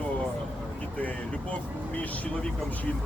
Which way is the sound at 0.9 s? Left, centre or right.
Left.